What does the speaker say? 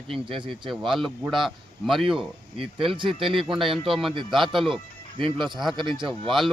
Packing చేసి ఇచ్చే వాళ్ళకు కూడా, మరియు ఈ తెలిసి తెలియకుండా ఎంతోమంది దాతలు దీంట్లో సహకరించే వాళ్ళు.